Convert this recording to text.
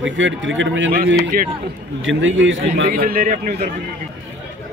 Cricket, cricket में जिंदगी, जिंदगी इसकी। जिंदगी चल रही अपने उधर।